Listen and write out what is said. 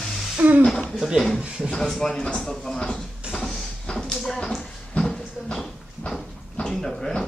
To biegnij. Zadzwonię na 112. Wiedziałam, że to skończy. Dzień dobry.